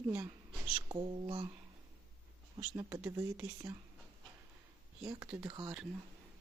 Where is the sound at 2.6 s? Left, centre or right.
Centre.